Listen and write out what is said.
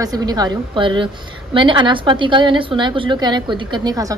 वैसे भी नहीं खा रही हूँ, पर मैंने अनासपाती का मैंने सुना है, कुछ लोग कह रहे हैं कोई दिक्कत नहीं, खा सकते।